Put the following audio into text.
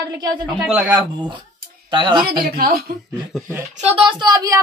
लेके आओ जल्दी। हमको लगा भूख तगड़ा। धीरे धीरे खाओ। सो दोस्तों, अभी आप।